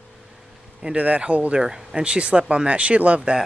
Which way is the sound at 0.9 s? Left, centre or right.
Right.